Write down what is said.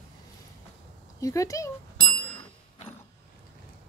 Yu go ting.